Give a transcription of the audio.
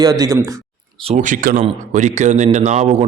അധികം സൂക്ഷിക്കണം. ഒരിക്കലും നിന്റെ നാവ് കൊണ്ട്.